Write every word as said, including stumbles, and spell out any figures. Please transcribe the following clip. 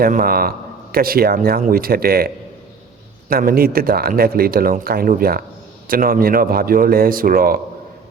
ထဲမှာကက်ရှယာများငွေထည့်တဲ့သံမဏိသေတ္တာအနက်ကလေးတစ်လုံးကိုင်လို့ဗျ။ကျွန်တော်မြင်တော့ဘာပြောလဲဆိုတော့။